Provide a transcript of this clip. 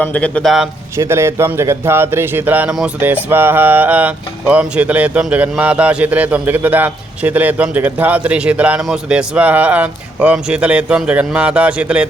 जगत्पिता शीतले त्वं जगद्धात्री शीतला नमोऽस्तु ते स्वाहा। ॐ शीतले त्वं जगन्माता शीतले त्वं जगत्पिता शीतले त्वं जगद्धात्री शीतला नमोऽस्तु ते स्वाहा। ॐ शीतले त्वं जगन्माता शीतले।